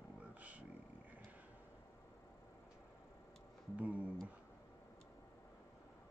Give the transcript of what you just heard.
Let's see. Boom.